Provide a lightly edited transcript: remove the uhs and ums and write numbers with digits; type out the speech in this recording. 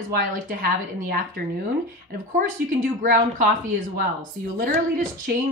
Is why I like to have it in the afternoon. And of course you can do ground coffee as well. So you literally just chain